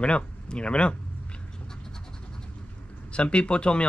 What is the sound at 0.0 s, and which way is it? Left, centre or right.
Speech, left.